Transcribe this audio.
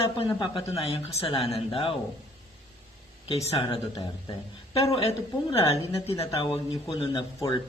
Pang napapatunayang kasalanan daw kay Sara Duterte. Pero eto pong rally na tinatawag niyo kuno na for